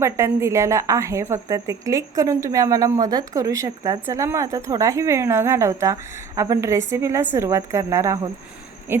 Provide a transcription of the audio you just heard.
Button दिलेलं आहे, फक्त ते क्लिक करून तुम्ही आम्हाला मदत करू शकता. चला मग आता थोडाही वेळ न घालवता आपण रेसिपीला सुरुवात करणार आहोत.